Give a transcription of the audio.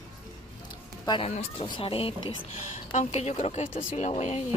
Para nuestros aretes. Aunque yo creo que esto sí lo voy a llevar.